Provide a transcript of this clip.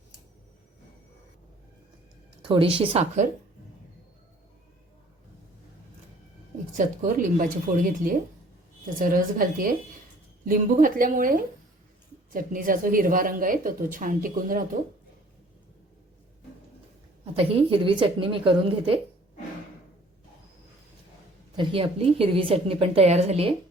थोडीशी साखर, एक चतकोर लिंबाची फोड घेतली आहे, त्याचा रस घालते. लिंबू घातल्यामुळे चटणीचा जो हिरवा रंग आहे तो तो छान टिकून राहतो. आता ही हिरवी चटणी मी करून घेते. तर ही आपली हिरवी चटणी पण तयार झाली आहे.